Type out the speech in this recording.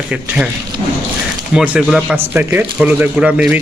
Packet, হ্যাঁ, মরিচের গুঁড়া 5 প্যাকেট, হলুদের গুঁড়া মেবি।